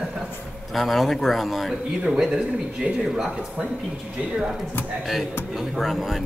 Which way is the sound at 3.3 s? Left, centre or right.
Right.